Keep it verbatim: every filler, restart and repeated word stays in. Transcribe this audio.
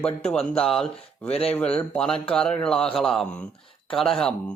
வழிபட்டு வந்தால் விரைவில் பணக்காரர்களாகலாம். கடகம்.